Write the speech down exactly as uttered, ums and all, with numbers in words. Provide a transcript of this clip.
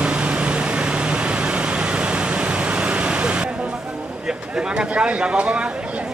Ya, dimakan sekali nggak apa-apa, Mas.